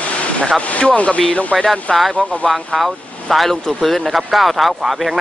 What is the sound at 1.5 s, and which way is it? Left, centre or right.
Speech, left.